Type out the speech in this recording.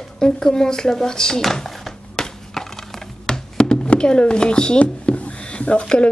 On commence la partie Call of Duty. Alors Call of